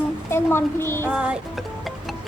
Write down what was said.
Lemon, please.